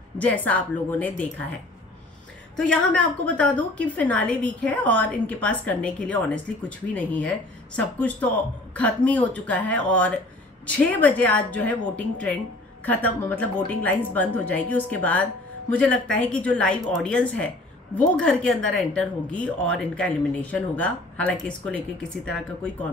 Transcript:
जैसा आप लोगों ने देखा है। तो यहाँ मैं आपको बता दूं कि फिनाले वीक है और इनके पास करने के लिए ऑनेस्टली कुछ भी नहीं है, सब कुछ तो खत्म ही हो चुका है। और 6 बजे आज जो है वोटिंग ट्रेंड खत्म, मतलब वोटिंग लाइंस बंद हो जाएगी। उसके बाद मुझे लगता है कि जो लाइव ऑडियंस है वो घर के अंदर एंटर होगी और इनका एलिमिनेशन होगा। हालांकि इसको लेके किसी तरह का कोई